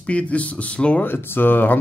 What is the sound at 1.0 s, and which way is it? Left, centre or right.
Speech, left.